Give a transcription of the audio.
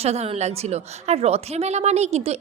অসাধারণ লাগছিল। আর রথের মেলা মানেই কিন্তু।